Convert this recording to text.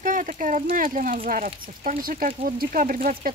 Такая родная для назаровцев. Так же, как вот декабрь 25